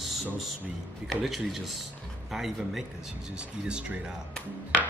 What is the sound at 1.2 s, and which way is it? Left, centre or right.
A man's voice, centre.